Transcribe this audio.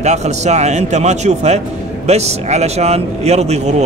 داخل الساعة انت ما تشوفها، بس علشان يرضي غرور.